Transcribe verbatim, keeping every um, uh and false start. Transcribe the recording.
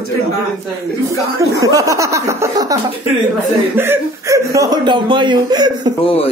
How dumb are you? Bro.